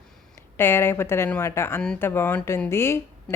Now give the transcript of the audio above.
తయారైపోతారనమాట. అంత బాగుంటుంది.